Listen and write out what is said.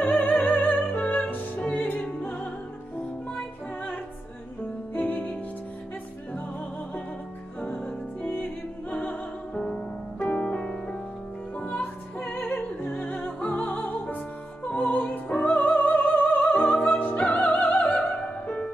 Sternenschimmer, mein Kerzenlicht, es flackert immer. Macht helle Haus und Hof und Stall.